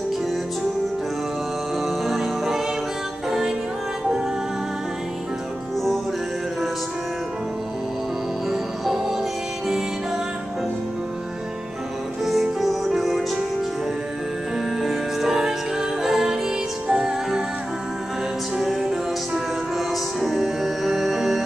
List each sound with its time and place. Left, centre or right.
1.9 s music: centre
8.5 s music: centre
12.3 s music: centre
14.8 s music: centre
18.6 s music: centre